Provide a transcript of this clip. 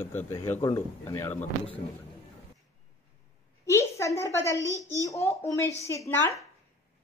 ಅಂತ ಹೇಳ್ಕೊಂಡು ನಾನು ಎರಡು ಮಾತು ಮುಗಿಸ್ತೀನಿ. ಈ ಸಂದರ್ಭದಲ್ಲಿ ಇಒ ಉಮೇಶ್ ಸಿದ್ನಾಳ್.